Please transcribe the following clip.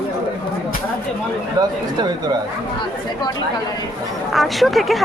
Blouse পিসটা ভেতরে আছে। আচ্ছা, বডি কালারের। 800 থেকে।